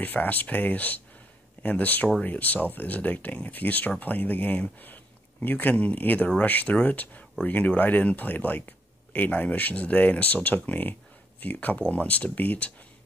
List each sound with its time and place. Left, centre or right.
0.0 s speech: left